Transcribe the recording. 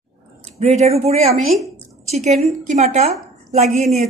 ব্রেডের উপরে আমি চিকেন কিমাটা লাগিয়ে নিয়ে।